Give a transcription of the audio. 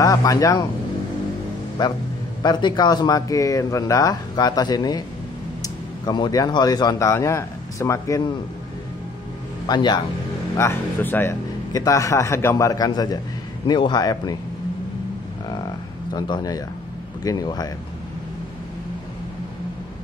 Panjang vertikal semakin rendah ke atas ini, kemudian horizontalnya semakin panjang. Ah, susah ya. Kita gambarkan saja. Ini UHF nih. Nah, contohnya ya, begini UHF.